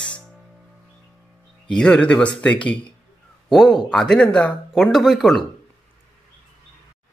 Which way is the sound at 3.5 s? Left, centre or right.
Centre.